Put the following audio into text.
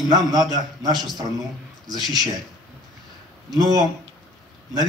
Нам надо нашу страну защищать. Но,